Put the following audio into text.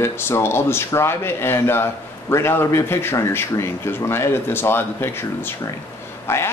So I'll describe it, and right now there'll be a picture on your screen, because when I edit this, I'll add the picture to the screen. I